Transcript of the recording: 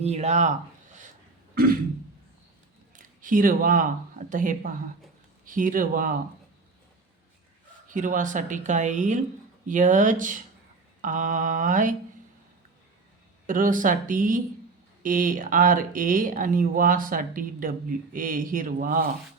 निळा. हिरवा. आता हे पहा, हिरवा. हिरवासाठी काय येईल? HI, रसाठी ARA आणि वासाठी WA, हिरवा.